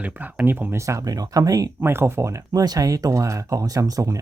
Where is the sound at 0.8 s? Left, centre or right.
Right.